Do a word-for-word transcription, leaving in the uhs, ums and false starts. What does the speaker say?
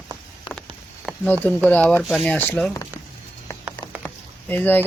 নতুন করে আবার পানি আসলো এই জায়গা।